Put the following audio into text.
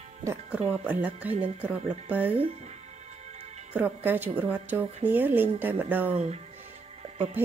ដាក់គ្រាប់ឪឡឹកហើយនិងគ្រាប់ល្ពៅ គ្រាប់ផ្កាឈូករ័ត្នចូលគ្នាលីងតែម្ដង។ ប្រភេទ។